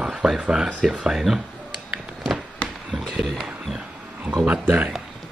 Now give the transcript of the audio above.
ไฟฟ้าเสียบไฟเนาะ โอเคเนี่ยมันก็วัดได้